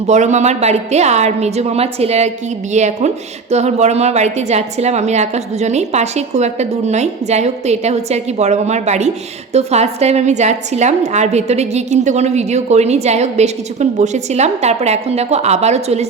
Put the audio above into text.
বড় মামার বাড়িতে, আর মেজো মামার ছেলের আর কি বিয়ে এখন। তো এখন বড় মামার বাড়িতে যাচ্ছিলাম আমি আর আকাশ দুজনেই, পাশেই, খুব একটা দূর নয়। যাই হোক, তো এটা হচ্ছে আর কি বড় মামার বাড়ি। তো ফার্স্ট টাইম আমি যাচ্ছিলাম, আর ভেতরে গিয়ে কিন্তু কোনো ভিডিও করিনি। যাই হোক, বেশ কিছুক্ষণ বসেছিলাম। তারপর এখন দেখো আবারও চলে।